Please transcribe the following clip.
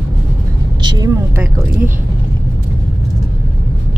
Chỉ một bài cổ ý.